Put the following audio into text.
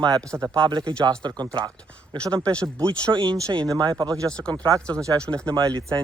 Має писати Public Adjuster Contract. Якщо там пише будь-що інше і немає Public Adjuster Contract, це означає, що у них немає ліцензії.